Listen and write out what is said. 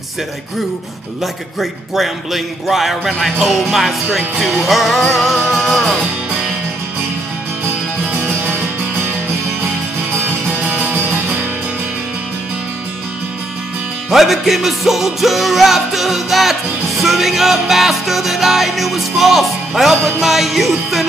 Said I grew like a great brambling briar, and I owe my strength to her. I became a soldier after that, serving a master that I knew was false. I offered my youth and